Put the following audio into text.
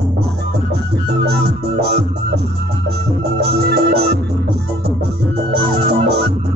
(no speech)